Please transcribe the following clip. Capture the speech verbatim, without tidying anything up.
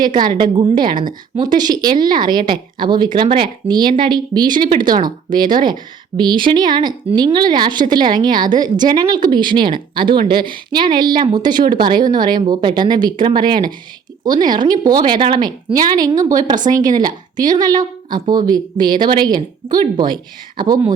ക്കാരുടെ ഗുണ്ടയാണെന്ന് മുത്തശ്ശി എല്ലാം അറിയട്ടെ. അപ്പോൾ വിക്രം പറയാ, നീ എന്താടി ഭീഷണിപ്പെടുത്തുവാണോ? വേദ പറയാ, ഭീഷണിയാണ്, നിങ്ങൾ രാഷ്ട്രീയത്തിൽ ഇറങ്ങിയ അത് ജനങ്ങൾക്ക് ഭീഷണിയാണ്, അതുകൊണ്ട് ഞാൻ എല്ലാം മുത്തശ്ശിയോട് പറയുമെന്ന് പറയുമ്പോൾ പെട്ടെന്ന് വിക്രം പറയാണ്, ഒന്ന് ഇറങ്ങിപ്പോ വേതാളമേ, ഞാൻ എങ്ങും പോയി പ്രസംഗിക്കുന്നില്ല, തീർന്നല്ലോ. അപ്പോൾ വേദ പറയുകയാണ്, ഗുഡ് ബോയ്. അപ്പോൾ.